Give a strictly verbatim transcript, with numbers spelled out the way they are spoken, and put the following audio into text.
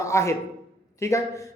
आहेत. ठीक आहे.